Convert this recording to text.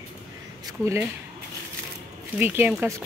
School है, VKM का school.